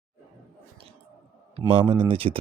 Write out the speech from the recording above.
മാമൻ എന്ന ചിത്രം.